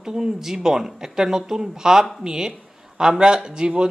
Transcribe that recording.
নতুন জীবন, একটা নতুন ভাব নিয়ে আমরা জীবন।